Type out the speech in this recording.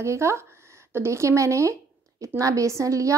लगेगा। तो देखिए मैंने इतना बेसन लिया।